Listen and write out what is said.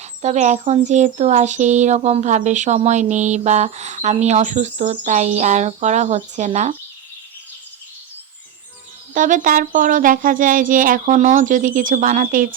তবে এখন যেহেতু আর সেই রকমভাবে সময় নেই বা আমি অসুস্থ, তাই আর করা হচ্ছে না। তবে তারপরও দেখা যায় যে এখনও যদি কিছু বানাতে ইচ্ছা